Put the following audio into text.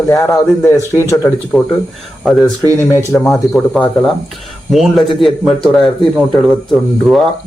யாராவது இந்த ஸ்க்ரீன்ஷாட் அடித்து போட்டு அதை ஸ்க்ரீன் இமேஜில் மாற்றி போட்டு பார்க்கலாம். 3,81,271 ரூபா.